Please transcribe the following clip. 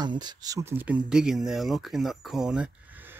Something's been digging there, look, in that corner.